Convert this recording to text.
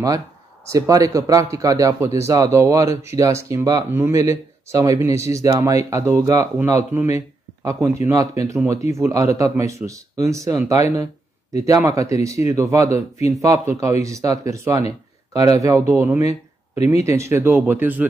Mari, se pare că practica de a boteza a doua oară și de a schimba numele, sau mai bine zis de a mai adăuga un alt nume, a continuat pentru motivul arătat mai sus. Însă, în taină, de teama caterisirii, dovadă fiind faptul că au existat persoane care aveau două nume, primite în cele două botezuri.